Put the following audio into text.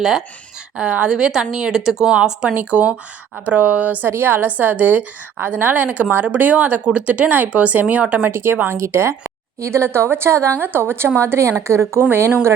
அதுவே தண்ணி எடுத்துக்கும், ஆஃப் பண்ணிக்கும், அப்புறம் சரியாக அலசாது. அதனால எனக்கு மறுபடியும் அதை கொடுத்துட்டு நான் இப்போது செமி ஆட்டோமேட்டிக்கே வாங்கிட்டேன். இதில் துவைச்சாதாங்க துவைச்ச மாதிரி எனக்கு இருக்கும். வேணுங்கிற.